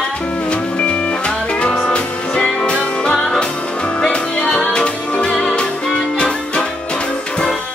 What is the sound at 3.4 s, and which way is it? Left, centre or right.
Music, left.